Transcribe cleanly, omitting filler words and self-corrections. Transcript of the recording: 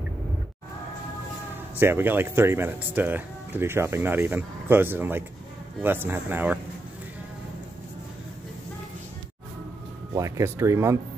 So yeah, we got like 30 minutes to do shopping, not even. Closed it in like less than half an hour. Black History Month.